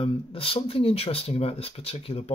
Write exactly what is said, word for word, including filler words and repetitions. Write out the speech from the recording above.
Um, there's something interesting about this particular